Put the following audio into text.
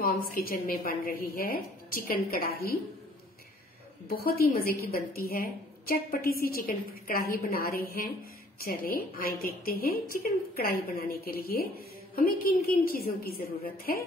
Moms kitchen में बन रही है चिकन कढ़ाई। बहुत ही मजे की बनती है, चटपटी सी चिकन कढ़ाई बना रहे हैं। चलें आए देखते हैं चिकन कढ़ाई बनाने के लिए हमें किन किन चीजों की जरूरत है।